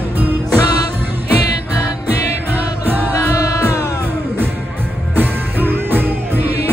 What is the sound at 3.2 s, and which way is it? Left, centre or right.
Music, left.